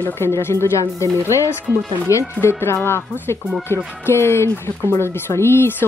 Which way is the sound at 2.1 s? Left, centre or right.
Left.